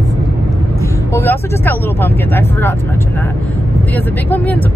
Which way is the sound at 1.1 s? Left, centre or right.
Centre.